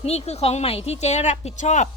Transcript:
นี่คือของใหม่ที่เจ๊รับผิดชอบ